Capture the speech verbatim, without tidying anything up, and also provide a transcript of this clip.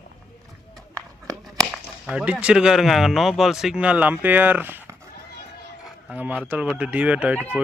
அடிச்சிருக்காருங்க. அங்கே no ball signal umpire. அங்கே மரத்தில் பட்டு டிவேட் ஆகிட்டு போய்.